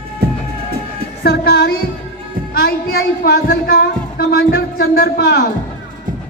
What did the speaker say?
سرکاری ITI Fazilka, commander Chanderpal.